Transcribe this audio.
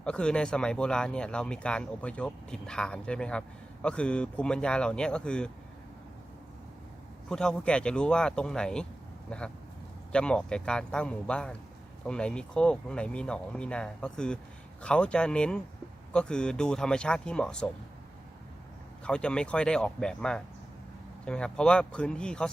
ก็คือในสมัยโบราณเนี่ยเรามีการอพยพถิ่นฐานใช่ไหมครับ ก็คือภูมิปัญญาเหล่านี้ก็คือ ผู้เฒ่าผู้แก่จะรู้ว่าตรงไหนนะครับ จะเหมาะแก่การตั้งหมู่บ้าน ตรงไหนมีโคก ตรงไหนมีหนองมีนา ก็คือเขาจะเน้นก็คือดูธรรมชาติที่เหมาะสม เขาจะไม่ค่อยได้ออกแบบมาก ใช่ไหมครับ เพราะว่าพื้นที่เขา